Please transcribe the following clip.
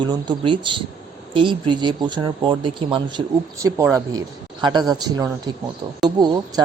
ঝুলন্ত ব্রিজ। এই ব্রিজে পৌঁছানোর পর দেখি মানুষের উপচে পড়া ভিড়, হাঁটা যাচ্ছিল না ঠিক মতো। তবুও।